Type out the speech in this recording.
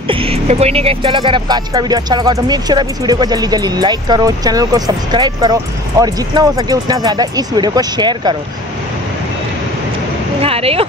तो कोई नहीं गाइस, चलो अगर आपका आज का वीडियो अच्छा लगा तो मेक श्योर आप इस वीडियो को जल्दी जल्दी लाइक करो, चैनल को सब्सक्राइब करो और जितना हो सके उतना ज़्यादा इस वीडियो को शेयर करो। खा रही हूँ।